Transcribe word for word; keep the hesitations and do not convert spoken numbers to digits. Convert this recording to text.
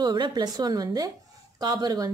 விட plus one வந்து காப்பருக்கு வந்து.